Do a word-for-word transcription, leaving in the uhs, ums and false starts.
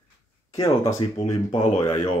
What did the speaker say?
Keltasipulin paloja, joo.